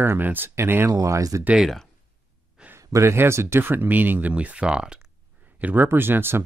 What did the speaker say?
Experiments and analyze the data. But it has a different meaning than we thought. It represents something.